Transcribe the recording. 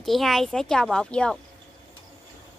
Chị hai sẽ cho bột vô.